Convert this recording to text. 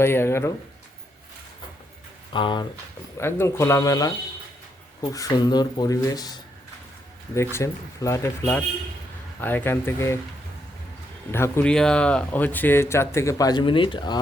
11। আর একদম খোলামেলা, খুব সুন্দর পরিবেশ দেখছেন, ফ্ল্যাটে ফ্ল্যাট। আর এখান থেকে ঢাকুরিয়া হচ্ছে 4 থেকে 5 মিনিট।